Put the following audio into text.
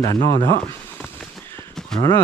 Nram no ntag. Qhov no na.